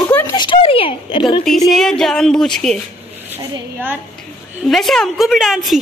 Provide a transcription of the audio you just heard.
कौन सी स्टोरी है? गलती से या जानबूझ के? अरे यार। वैसे हमको भी डांस।